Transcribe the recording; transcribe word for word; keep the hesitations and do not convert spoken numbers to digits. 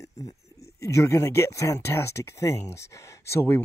you're gonna get fantastic things. So we